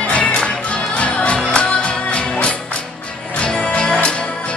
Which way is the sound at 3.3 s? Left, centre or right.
Left.